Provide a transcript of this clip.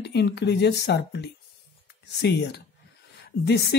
Increases sharply. See here, this